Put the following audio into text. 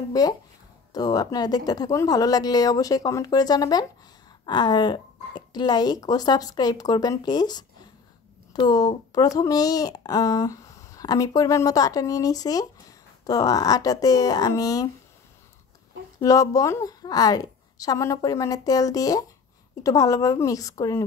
লাগবে। তো আপনারা দেখতে থাকুন, ভালো লাগলে অবশ্যই কমেন্ট করে জানাবেন আর একটি লাইক ও সাবস্ক্রাইব করবেন প্লিজ। তো প্রথমেই আমি পরিমাণ মতো আটা নিয়ে নিছি। তো আটাতে আমি লবণ আর সামান্য পরিমাণে তেল দিয়ে একটু ভালোভাবে মিক্স করে নিব।